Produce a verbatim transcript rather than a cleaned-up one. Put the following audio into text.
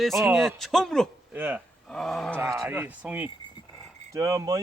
제 생애 처음으로. 예. 자, 이 송이. 저 뭐.